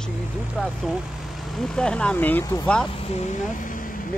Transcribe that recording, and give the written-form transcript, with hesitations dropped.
Ultrassom, internamento, vacinas.